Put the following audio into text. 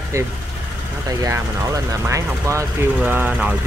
Thêm nó tay ga mà nổ lên là máy không có kêu nồi.